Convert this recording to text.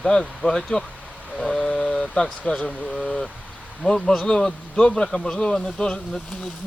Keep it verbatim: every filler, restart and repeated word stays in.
Да, багатьох, е, так скажем, е, мо- можливо, добрих, а можливо, не дуже, не, не,